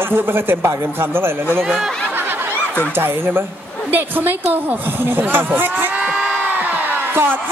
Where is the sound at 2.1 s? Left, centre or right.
Right.